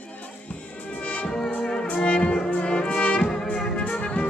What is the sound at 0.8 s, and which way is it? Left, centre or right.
Music, left.